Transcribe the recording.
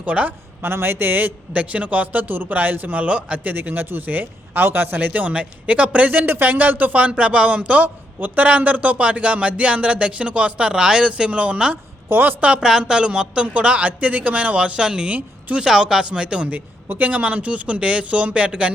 కూడా మనమైతే దక్షిణ కోస్తా, తూర్పు రాయలసీమలో అత్యధికంగా చూసే అవకాశాలు అయితే ఉన్నాయి. ఇక ప్రెజెంట్ ఫెంగల్ తుఫాన్ ప్రభావంతో ఉత్తరాంధ్రతో పాటుగా మధ్య ఆంధ్ర, దక్షిణ కోస్తా, రాయలసీమలో ఉన్న కోస్తా ప్రాంతాలు మొత్తం కూడా అత్యధికమైన వర్షాల్ని చూసే అవకాశం అయితే ఉంది. ముఖ్యంగా మనం చూసుకుంటే సోంపేట కానీ,